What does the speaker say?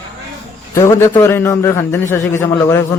তো এখন দেখতে পারেন আমরা খানি টানি শেষ হয়ে গেছে, আমার লগর একজন।